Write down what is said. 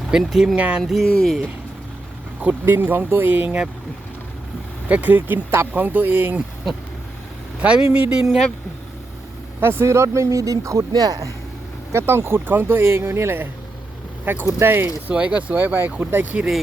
เป็นทีมงานที่ ขุดดินของตัวเองครับ ก็คือกินตับของตัวเอง ใครไม่มีดินครับ ถ้าซื้อรถไม่มีดินขุดเนี่ย ก็ต้องขุดของตัวเองอยู่นี่แหละ ถ้าขุดได้สวยก็สวยไป ขุดได้ขี้เหร่